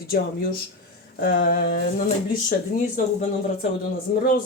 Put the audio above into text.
Widziałam już na najbliższe dni. Znowu będą wracały do nas mrozy.